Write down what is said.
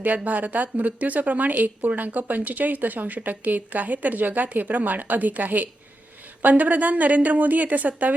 भारतात मृत्यूचं प्रमाण 1.45% इतकं आहे, तर जगात हे प्रमाण अधिक आहे. पंतप्रधान नरेंद्र मोदी येत्या 27.